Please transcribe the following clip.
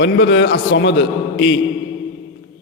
9 അസ്സമദ് E.